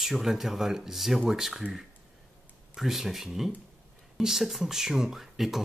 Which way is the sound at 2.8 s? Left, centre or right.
Centre.